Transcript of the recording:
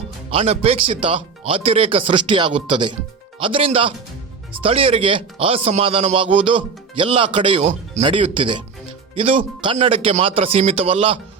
ಅನಪೇಕ್ಷಿತ ಅತಿರೇಕ ಸೃಷ್ಟಿಯಾಗುತ್ತದೆ. ಅದರಿಂದ ಸ್ಥಳೀಯರಿಗೆ ಅಸಮಾಧಾನವಾಗುವುದು ಎಲ್ಲ ಕಡೆಯೂ ನಡೆಯುತ್ತಿದೆ. ಇದು ಕನ್ನಡಕ್ಕೆ ಮಾತ್ರ ಸೀಮಿತವಲ್ಲ.